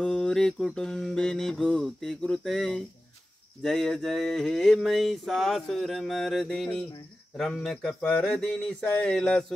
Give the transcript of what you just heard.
गौरी कुटुंबिनी भूतिकृते जय जय हे महिषासुरमर्दिनि रम्यकपर्दिनि शैलसुते।